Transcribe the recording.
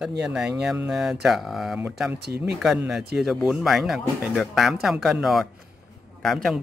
Tất nhiên là anh em chở 190 cân là chia cho 4 bánh là cũng phải được 800 cân rồi. 800.